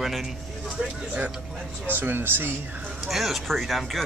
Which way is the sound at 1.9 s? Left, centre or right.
Right.